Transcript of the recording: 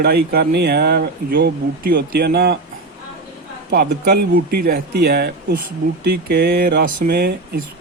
लड़ाई करनी है, जो बूटी होती है ना, पदकल बूटी रहती है, उस बूटी के रस में इस।